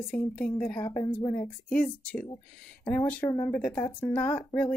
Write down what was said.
Same thing that happens when x is 2. And I want you to remember that that's not really